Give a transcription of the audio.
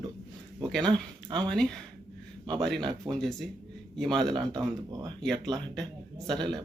ఓకేనా? ఆమని మా భార్య నాకు ఫోన్ చేసి ఈ మాదిరి అంటా ఉంది బావా, ఎట్లా అంటే సరేలే.